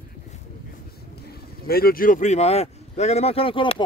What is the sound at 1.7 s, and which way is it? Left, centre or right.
Speech, left.